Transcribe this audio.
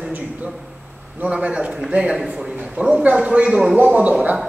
d'Egitto, non avere altri dei all'infuori di me. Qualunque altro idolo l'uomo adora,